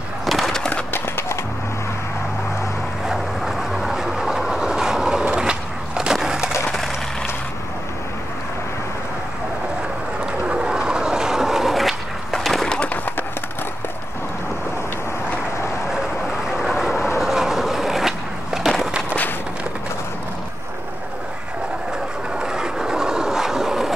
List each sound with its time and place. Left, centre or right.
0.3 s skateboard: centre
0.9 s skateboard: left
3.1 s train: centre
5.2 s skateboard: centre
10.2 s skateboard: centre
16.5 s train: centre
17.2 s skateboard: centre
22.4 s a sound: centre